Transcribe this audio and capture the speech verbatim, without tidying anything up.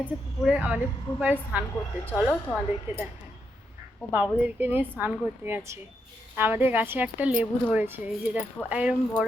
পুকুরে, আমাদের পুকুর পাড়ে স্নান করতে, চলো তোমাদেরকে দেখাই। ও বাবুদেরকে নিয়ে স্নান করতে গেছে। আমাদের গাছে একটা লেবু ধরেছে, এই যে দেখো এরকম বড়।